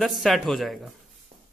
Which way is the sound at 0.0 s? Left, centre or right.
Centre.